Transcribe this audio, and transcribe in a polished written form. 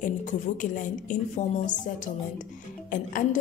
In Kuvukiland informal settlement, an under